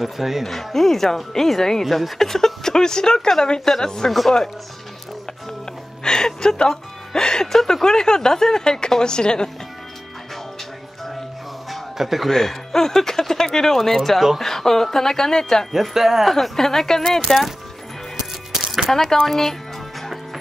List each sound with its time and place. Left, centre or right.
0.0 s speech: centre
0.7 s speech: centre
1.9 s speech: centre
2.1 s a woman's voice: centre
6.0 s a woman's voice: left
7.5 s a woman's voice: centre
11.7 s music: centre
12.3 s speech: centre
13.7 s speech: centre
15.7 s speech: centre
16.3 s speech: centre
18.9 s speech: centre